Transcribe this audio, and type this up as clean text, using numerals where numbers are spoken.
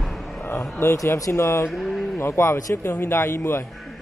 Đây thì em xin cũng nói qua về chiếc Hyundai i10.